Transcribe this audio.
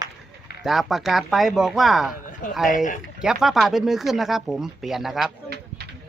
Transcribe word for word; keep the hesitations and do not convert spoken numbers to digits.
จากประกาศไปบอกว่า ไอ้แก๊ปฟ้าผ่าเป็นมือขึ้นนะครับ ผมเปลี่ยนนะครับ